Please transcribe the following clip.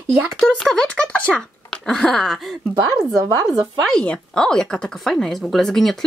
Jak truskaweczka Tosia? Aha, bardzo, bardzo fajnie. O, jaka taka fajna jest w ogóle, zgniotliwa.